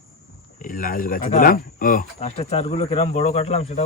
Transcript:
এই লাস্ট গাছে দিলাম। ও লাস্টের চারগুলো কিরম বড় কাটলাম সেটা।